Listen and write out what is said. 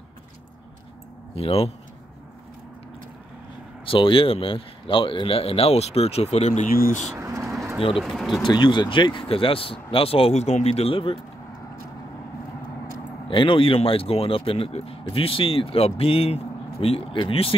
You know? So yeah, man. And that was spiritual for them to use, you know, to use a Jake, because that's all who's gonna be delivered. Ain't no Edomites going up. And if you see a beam, if you see